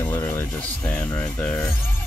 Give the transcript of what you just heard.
Literally just stand right there.